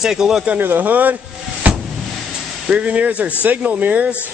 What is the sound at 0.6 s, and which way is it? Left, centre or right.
Speech, right.